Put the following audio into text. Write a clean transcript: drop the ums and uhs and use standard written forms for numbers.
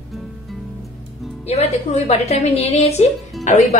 এবার দেখুন ওই বাটিটা আমি নিয়ে নিয়েছি, আর ওই